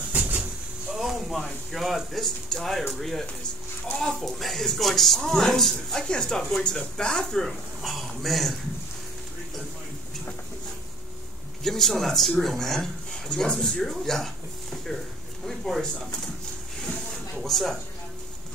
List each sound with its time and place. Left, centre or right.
0.1 s a sound: right
0.9 s speech: centre
11.6 s speech: centre
17.4 s speech: centre